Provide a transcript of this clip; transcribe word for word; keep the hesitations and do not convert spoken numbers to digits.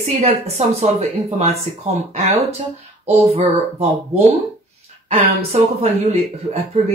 Zie dat some sort of informatie come out over waarom. Um, sommige van jullie uh, proberen.